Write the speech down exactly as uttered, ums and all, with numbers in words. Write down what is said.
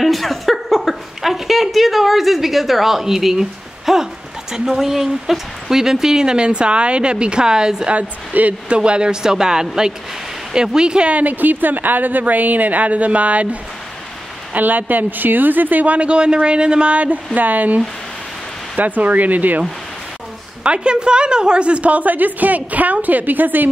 Another horse. I can't do the horses because they're all eating. Oh, that's annoying. We've been feeding them inside because uh, it, the weather's so bad. Like, if we can keep them out of the rain and out of the mud and let them choose if they want to go in the rain and the mud, then that's what we're gonna do. I can find the horse's pulse, I just can't count it because they